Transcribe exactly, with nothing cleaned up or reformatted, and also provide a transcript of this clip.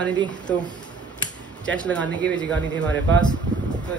थी तो चेस्ट लगाने की भी जगह नहीं थी हमारे पास। तो।